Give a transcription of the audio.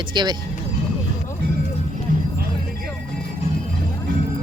જ કહેવાય.